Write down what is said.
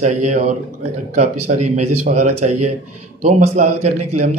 चाहिए और काफ़ी सारी इमेजेस वगैरह चाहिए। तो मसला हल करने के लिए हमने।